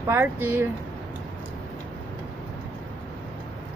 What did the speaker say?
Party.